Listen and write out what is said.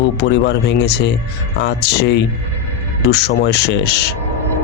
পরিবার ভেঙেছে, আজ সেই দুঃসময় শেষ।